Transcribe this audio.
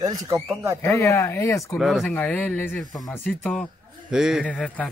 Él se componga todo. Ellas conocen a él, es el Tomasito. Sí. El de.